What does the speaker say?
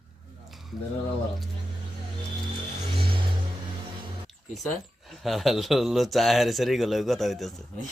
কিসে? লো চা হারে সেরি গেল কথা হইতেছে।